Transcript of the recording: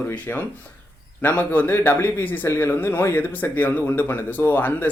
ஒரு விஷயம். நமக்கு வந்து WBC செல்கள் வந்து நோய் எதிர்ப்பு சக்தியை வந்து உண்டு பண்ணுது. ஸோ அந்த